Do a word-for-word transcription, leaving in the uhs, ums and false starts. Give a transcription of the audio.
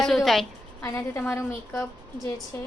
શું થાય? આનાથી તમારું મેકઅપ જે છે.